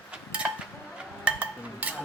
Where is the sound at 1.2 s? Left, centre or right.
Centre.